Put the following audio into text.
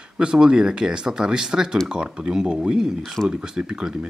Questo vuol dire che è stato ristretto il corpo di un Bowie, solo di queste piccole dimensioni.